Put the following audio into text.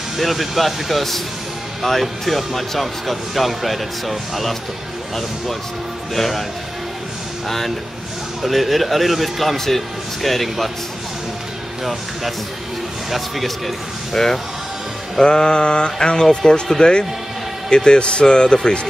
A little bit bad because two of my jumps got downgraded, so I lost a lot of points there, and a little bit clumsy skating, but that's figure skating. Yeah. And of course today it is the free skate.